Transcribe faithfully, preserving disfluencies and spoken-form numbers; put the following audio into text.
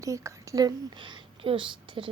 Kartlarını göstereceğim.